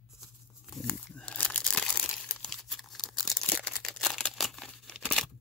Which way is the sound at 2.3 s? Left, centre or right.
Centre.